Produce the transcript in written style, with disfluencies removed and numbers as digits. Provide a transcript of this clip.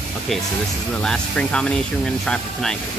Okay, so this is the last spring combination we're gonna try for tonight because